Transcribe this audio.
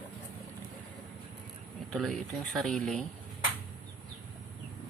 Ituloy ito yung sarili.